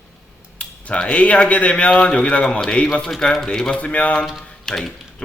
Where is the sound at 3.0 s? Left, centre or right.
Centre.